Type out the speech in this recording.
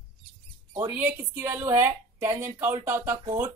और ये किसकी वैल्यू है, टेंजेंट का उल्टा होता कोट।